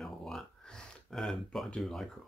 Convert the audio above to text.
All that. But I do like